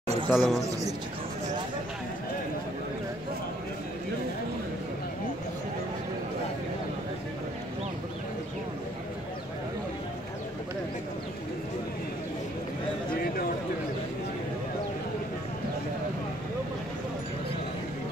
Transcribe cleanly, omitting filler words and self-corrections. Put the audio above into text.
चलो।